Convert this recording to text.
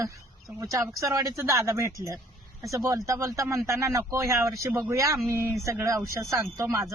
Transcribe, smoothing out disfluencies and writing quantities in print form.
चाबुकस्वारवाडीचं दादा भेटलं. असं बोलता बोलता म्हणताना, नको, ह्या वर्षी बघूया, मी सगळं औषध सांगतो माझं.